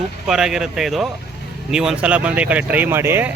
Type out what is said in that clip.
Super ಆಗಿರುತ್ತೆ ಇದು. ನೀವು ಒಂದ್ಸಲ ಬಂದರೆ ಈ ಕಡೆ ಟ್ರೈ ಮಾಡಿ.